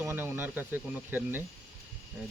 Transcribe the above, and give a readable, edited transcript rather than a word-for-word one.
মানে ওনার কাছে কোনো খের নেই।